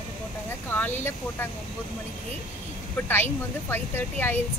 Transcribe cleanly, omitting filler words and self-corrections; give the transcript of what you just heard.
போட்டாங்க. காலையில் போட்டாங்க 9 மணிக்கு. இப்போ டைம் வந்து 5:30 ஆயிடுச்சு.